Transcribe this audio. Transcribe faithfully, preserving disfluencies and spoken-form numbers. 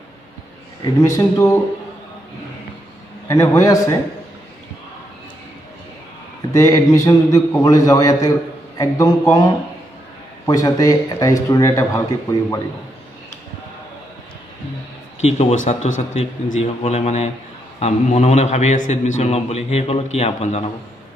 এডমিশ্যনটো এনে হৈ আছে। ইয়াতে এডমিশ্যন যদি ক'বলৈ যাওঁ, ইয়াতে একদম কম পইচাতে এটা ষ্টুডেণ্ট এটা ভালকৈ পঢ়িব পাৰিব। কি ক'ব ছাত্ৰ ছাত্ৰীক, যিসকলে মানে মনে মনে ভাবি আছে এডমিশ্যন ল'ম বুলি, সেইসকলক কি আহ্বান জনাব?